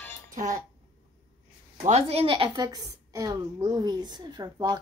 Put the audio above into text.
Cat. Was in the FXM movies for Fox.